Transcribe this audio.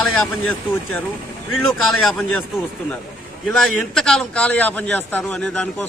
కాలయాపన చేస్తూ వచ్చారు, వీళ్ళు కాలయాపన చేస్తూ వస్తున్నారు. ఇలా ఎంతకాలం కాలయాపన చేస్తారు అనే దానికోసం.